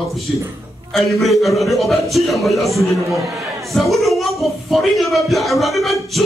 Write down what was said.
Akɔhyɛ mu. Anwummere, Awurade ɔbɛgye yɛn wɔ Yesu din mu. Sɛ wode wo akɔfɔre nneɛma bi a, Awurade bɛgye.